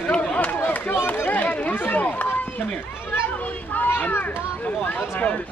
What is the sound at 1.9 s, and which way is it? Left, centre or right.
Run, left.